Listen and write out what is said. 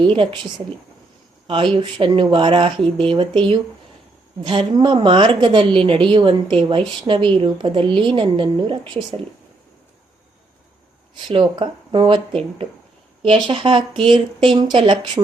ರಕ್ಷಿಸಲಿ. ಆಯುಷನ್ನು ವಾರಾಹಿ ದೇವತೆಯು ಧರ್ಮ ಮಾರ್ಗದಲ್ಲಿ ನಡೆಯುವಂತೆ ವೈಷ್ಣವಿ ರೂಪದಲ್ಲಿ ನನ್ನನ್ನು ರಕ್ಷಿಸಲಿ. ಶ್ಲೋಕ 38. ಯಶಃ ಕೀರ್ತಿಂಚ ಲಕ್ಷ್ಮೀ.